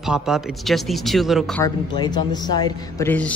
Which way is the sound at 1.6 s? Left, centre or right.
Centre.